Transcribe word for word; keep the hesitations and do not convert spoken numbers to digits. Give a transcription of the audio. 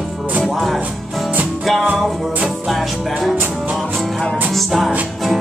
For a while. Gone were the flashbacks of Mom's parody style.